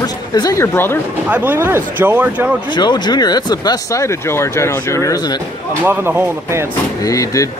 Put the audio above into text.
Is that your brother? I believe it is. Joe Argento Jr. Joe Jr. That's the best side of Joe Argento Jr., isn't it? I'm loving the hole in the pants. He did.